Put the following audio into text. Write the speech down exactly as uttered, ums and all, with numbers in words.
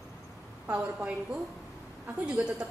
PowerPointku, aku juga tetap.